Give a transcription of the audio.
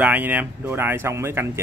Đai nha anh em, đua đai xong mới canh.